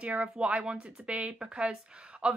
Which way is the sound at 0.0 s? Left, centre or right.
Right.